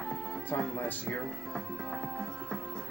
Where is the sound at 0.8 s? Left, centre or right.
Left.